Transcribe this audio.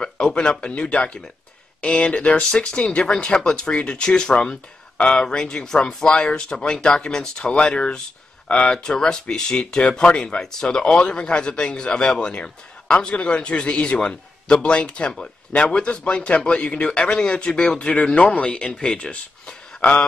open up a new document. And there are 16 different templates for you to choose from, ranging from flyers to blank documents to letters to recipe sheet to party invites. So there are all different kinds of things available in here. I'm just going to go ahead and choose the easy one, the blank template. Now with this blank template, you can do everything that you'd be able to do normally in Pages.